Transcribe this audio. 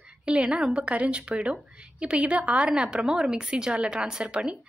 இல்லைன்னா ரொம்ப கரிஞ்சு போயிடும். இப்போ இது ஆறுன அப்புறமா ஒரு மிக்சி ஜாரில் ட்ரான்ஸ்ஃபர் பண்ணி.